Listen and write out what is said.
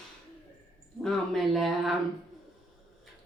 ಆಮೇಲೆ.